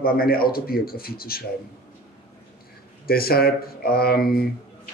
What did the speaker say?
War meine Autobiografie zu schreiben. Deshalb